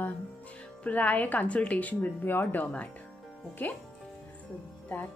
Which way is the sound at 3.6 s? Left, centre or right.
Left.